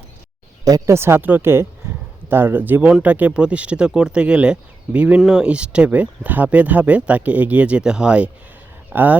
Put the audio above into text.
একটা ছাত্রকে তার জীবনটাকে প্রতিষ্ঠিত করতে গেলে বিভিন্ন স্টেপে ধাপে ধাপে তাকে এগিয়ে যেতে হয়। আর।